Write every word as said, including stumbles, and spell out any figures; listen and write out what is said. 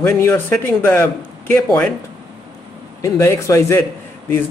When you are setting the K point in the X Y Z, these